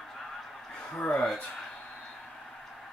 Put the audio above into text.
Alright.